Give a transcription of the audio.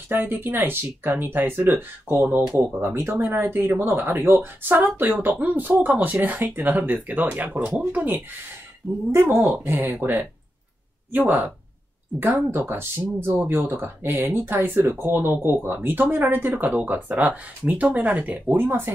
期待できない疾患に対する効能効果が認められているものがあるよ。さらっと読むと、うん、そうかもしれないってなるんですけど、いや、これ本当に、でも、これ、要は、癌とか心臓病とか、に対する効能効果が認められてるかどうかって言ったら、認められておりません。